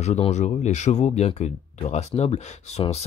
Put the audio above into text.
Jeu dangereux, les chevaux, bien que de race noble, sont